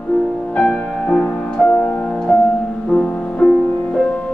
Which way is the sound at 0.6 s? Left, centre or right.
Left.